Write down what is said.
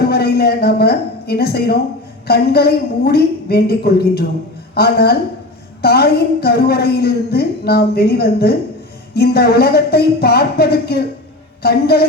கருவறையில நாம என்ன செய்கிறோம்? கண்களை மூடி வேண்டிக் கொள்கின்றோம். ஆனால் தாயின் கருவறையிலிருந்து நாம் வெளிவந்து இந்த உலகத்தை பார்ப்பதற்கு கண்களை